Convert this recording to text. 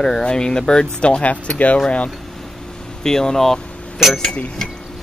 I mean, the birds don't have to go around feeling all thirsty.